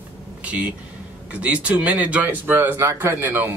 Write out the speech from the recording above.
Key. Cause these 2-minute joints, bro, is not cutting it no more.